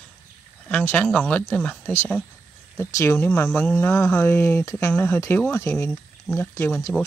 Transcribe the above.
Ăn sáng còn ít mà tới sáng tới chiều nếu mà vẫn nó hơi thức ăn nó hơi thiếu thì mình nhắc chiều mình sẽ bổ.